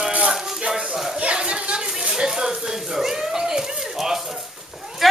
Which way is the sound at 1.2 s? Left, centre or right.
Right.